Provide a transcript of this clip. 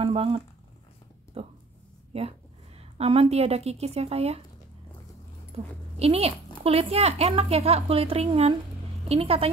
Banget. Tuh, ya. Aman tiada kikis ya Kak ya. Tuh. Ini kulitnya enak ya Kak, kulit ringan. Ini katanya.